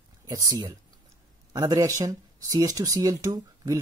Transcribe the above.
HCl. Another reaction, CH2Cl2 will